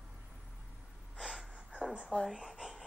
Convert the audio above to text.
I'm sorry.